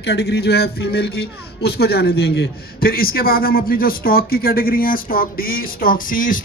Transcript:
Category जो है female की, उसको जाने देंगे। फिर इसके बाद हम अपनी जो स्टॉक की कैटेगरी है, stock D, stock सी।